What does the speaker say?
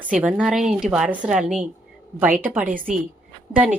శివనారాయణ ఇంటి వారసురాల్ని బయటపడేసి దాన్ని.